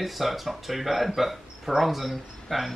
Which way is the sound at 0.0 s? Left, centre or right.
Centre.